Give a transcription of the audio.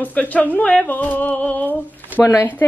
Colchón nuevo. Bueno, este